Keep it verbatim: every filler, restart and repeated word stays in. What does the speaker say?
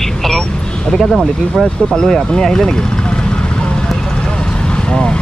Hello'. বিকাশ দা, মই little flower school পালোহি, আপুনি আহিলে নেকি? অঁ।